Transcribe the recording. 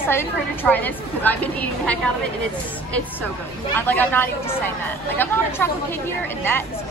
Excited for her to try this because I've been eating the heck out of it and it's so good. I'm not even just saying that. Like, I'm not a chocolate cake eater and that is